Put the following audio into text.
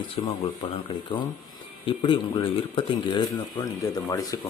நிச்சயமாக உங்களுக்கு பலன் கிடைக்கும். இப்படி உங்களுடைய விருப்பத்தை இங்கே எழுதினப்புறம் நீங்கள் இதை மடிச்சுக்கோங்க.